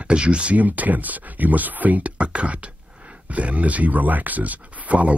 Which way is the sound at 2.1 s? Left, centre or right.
Right.